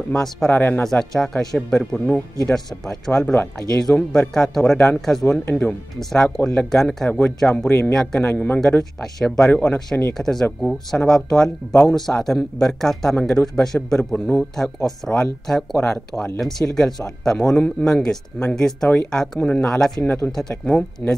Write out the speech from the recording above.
ማስፈራሪያና ዛቻ ከሽብር ቡድኑ ይደርስባቸዋል ብሏል። አያይዞም በርካታ ወረዳን ከዞን እንዲሁም ምስራቅ ወለጋን ከጎጃም ቡሬ የሚያገናኙ መንገዶች በአሸባሪው ኦነግ ሸኔ ከተዘጉ ሰነባብተዋል። በአሁኑ ሰዓትም በርካታ መንገዶች በሽብር ቡድኑ ተቆፍረዋል፣ ተቆራርጠዋልም ሲል ገልጿል። በመሆኑም መንግስት መንግስታዊ አቅሙንና ኃላፊነቱን ተጠቅሞ